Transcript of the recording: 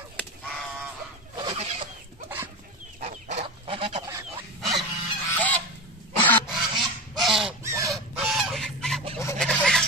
(no speech)